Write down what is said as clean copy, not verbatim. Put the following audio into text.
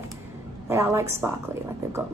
They are like sparkly, like they've got